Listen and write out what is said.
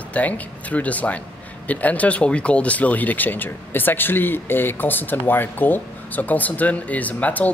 Tank through this line. It enters what we call this little heat exchanger. It's actually a Constantan wired coil. So Constantan is a metal